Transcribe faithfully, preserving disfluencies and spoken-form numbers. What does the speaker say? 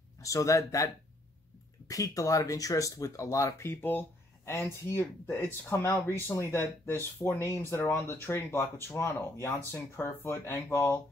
So that, that piqued a lot of interest with a lot of people. And he, it's come out recently that there's four names that are on the trading block with Toronto: Johnsson, Kerfoot, Engvall,